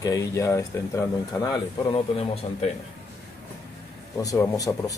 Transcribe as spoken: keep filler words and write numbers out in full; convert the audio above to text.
Que ahí ya está entrando en canales, pero no tenemos antena. Entonces vamos a proceder.